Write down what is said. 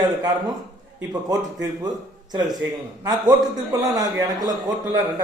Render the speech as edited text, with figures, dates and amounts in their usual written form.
காரணம் இப்போ கோர்ட்டு தீர்ப்பு சில விஷயங்கள். நான் கோர்ட்டு தீர்ப்பெல்லாம் எனக்கெல்லாம் கோர்ட்டெல்லாம்.